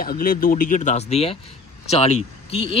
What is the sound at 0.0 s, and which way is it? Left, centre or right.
Speech, left.